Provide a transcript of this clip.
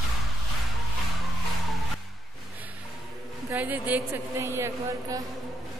Guys ये देख सकते हैं ये अकबर का।